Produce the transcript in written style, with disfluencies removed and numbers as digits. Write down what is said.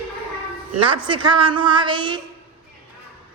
લાપસી ખાવાનું આવે ઈ.